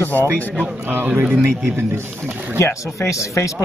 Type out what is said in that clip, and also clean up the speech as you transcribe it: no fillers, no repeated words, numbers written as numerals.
Of all, Facebook already native in this? Yeah, so Facebook.